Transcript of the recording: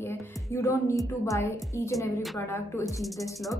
You don't need to buy each and every product to achieve this look.